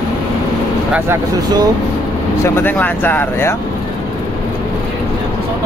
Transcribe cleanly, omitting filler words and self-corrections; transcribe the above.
Rasa kesusu, yang penting lancar ya.